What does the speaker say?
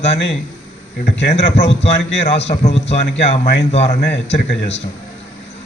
దాన్ని ఇటు కేంద్ర ప్రభుత్వానికి, రాష్ట్ర ప్రభుత్వానికి ఆ మైన్ ద్వారానే హెచ్చరిక చేస్తున్నాం.